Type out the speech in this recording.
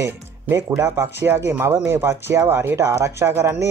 මේ කුඩා පක්ෂියාගේ මව මේ පක්ෂියාව හරියට ආරක්ෂා කරන්නේ.